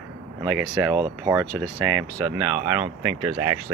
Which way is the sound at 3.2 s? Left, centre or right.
Right.